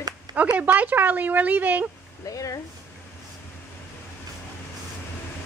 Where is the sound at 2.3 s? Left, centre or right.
Left.